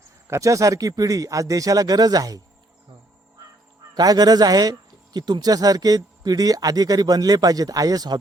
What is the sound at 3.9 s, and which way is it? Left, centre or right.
Speech, right.